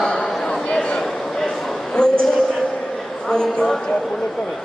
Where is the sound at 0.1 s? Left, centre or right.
Left.